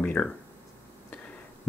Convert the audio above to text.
Meter.